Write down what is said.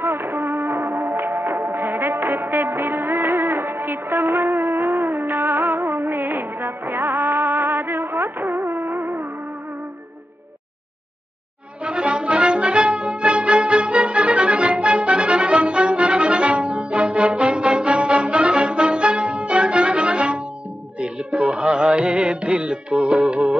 हो तुम, धड़कते दिल की तमन्ना हो मेरा प्यार हो तुम। दिल को हाय दिल को।